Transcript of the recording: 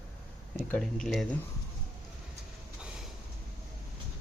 ఇక్కడ ఏంటి లేదు.